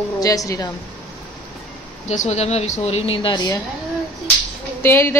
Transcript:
जय श्री राम। जस हो जा, मैं अभी सो रही हूँ, नींद आ रही है तेरी।